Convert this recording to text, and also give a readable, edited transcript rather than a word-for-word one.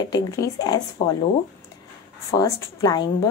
Categories as follow. First, flying.